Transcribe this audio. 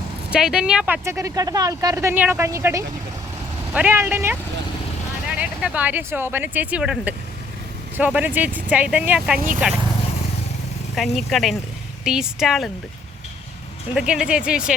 ചൈതന്യ പച്ചക്കറിക്കടയുടെ ആൾക്കാർ തന്നെയാണോ കഞ്ഞിക്കടി? ഒരാളുടെ തന്നെയാ. നാരായണേട്ടന്റെ ഭാര്യ ശോഭന ചേച്ചി ഇവിടെ ഉണ്ട്. ശോഭന ചേച്ചി ചൈതന്യ കഞ്ഞിക്കടയുണ്ട്, ടീ സ്റ്റാളുണ്ട്. എന്തൊക്കെയുണ്ട് ചേച്ചി വിശേഷം?